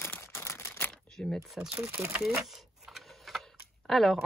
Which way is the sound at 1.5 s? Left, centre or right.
Right.